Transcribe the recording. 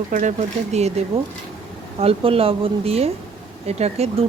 কুকারের মধ্যে দিয়ে দেব। অল্প লবণ দিয়ে এটাকে দু